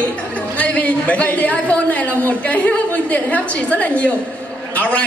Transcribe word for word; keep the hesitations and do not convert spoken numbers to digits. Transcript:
Maybe. Vậy thì iPhone này là một cái phương tiện help chị rất là nhiều. All right.